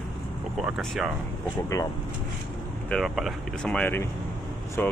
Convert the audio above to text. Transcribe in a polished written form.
Pokok akasia, pokok gelap. Kita dah dapat dah, kita semai hari ni. So.